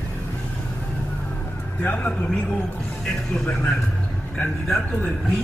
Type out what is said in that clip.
Te habla tu amigo Héctor Bernal, candidato del PRI.